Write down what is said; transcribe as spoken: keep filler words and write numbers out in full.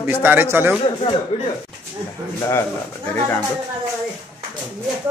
बिस्तारै चल्यौ। ल ल ल, धेरै राम्रो।